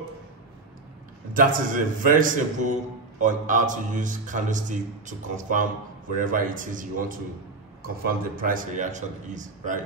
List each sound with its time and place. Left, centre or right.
1.3 s a man's voice: right